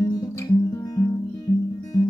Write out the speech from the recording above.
(no speech)